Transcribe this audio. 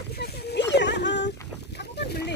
Iya, aku kan beli.